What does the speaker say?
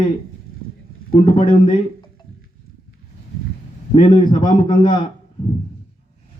కుంటుపడి ఉంది. నేను ఈ సభాముఖంగా.